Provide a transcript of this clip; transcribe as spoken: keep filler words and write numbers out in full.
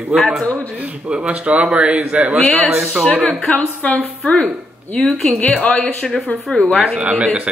I my, told you. Where my strawberries at? My yeah, sugar soda comes from fruit. You can get all your sugar from fruit. Why Listen, do you I meant to say